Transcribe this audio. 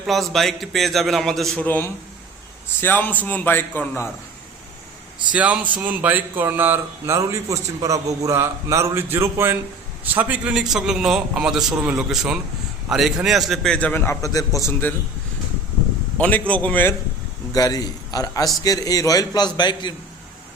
Plus বাইকটি পেয়ে যাবেন আমাদের showroom Siam Suman bike corner, Siam Suman bike corner, Naruli Paschimpara, Bogura, Naruli 0 point সাপি clinic সংলগ্ন আমাদের শোরুমের লোকেশন। আর এখানে আসলে পেয়ে যাবেন আপনাদের পছন্দের অনেক রকমের গাড়ি। আর আজকের এই রয়্যাল প্লাস বাইকটির